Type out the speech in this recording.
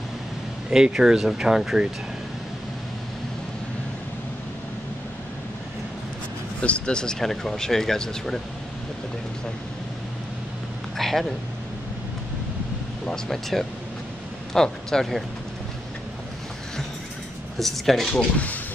Acres of concrete. This is kind of cool. I'll show you guys this. Where did I put the damn thing? I had it. I lost my tip. Oh, it's out here. This is kind of cool.